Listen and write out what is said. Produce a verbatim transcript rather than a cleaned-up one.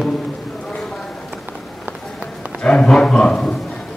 And whatnot.